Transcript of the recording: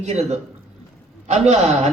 ಇರೋದು ಅಲ್ವಾ?